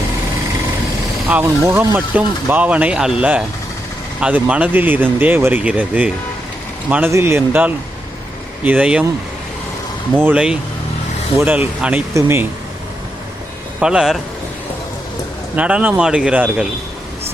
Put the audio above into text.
அவன் முகம் மட்டும் பாவனை அல்ல, அது மனதில் இருந்தே வருகிறது. மனதில் என்றால் இதயம், மூளை, உடல் அனைத்துமே. பலர் நடனமாடுகிறார்கள்.